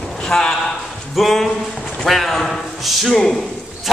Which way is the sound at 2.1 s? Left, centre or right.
Centre.